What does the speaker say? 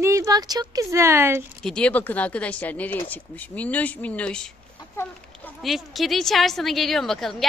Nil bak çok güzel. Kediye bakın arkadaşlar nereye çıkmış. Minnoş minnoş. Nil kediyi çağır, sana geliyorum bakalım. Gel.